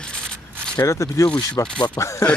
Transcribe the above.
Kerata biliyor bu işi, bak bak bak.